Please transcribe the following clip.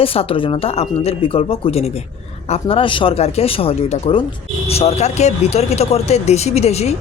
ছাত্র জনতা আপনাদের বিকল্প খুঁজে নেবে। আপনারা সরকারকে সহযোগিতা করুন। সরকারকে বিতর্কিত করতে দেশি বিদেশি।